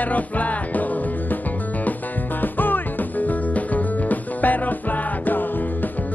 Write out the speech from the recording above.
Perro flaco. Uy. Perro flaco.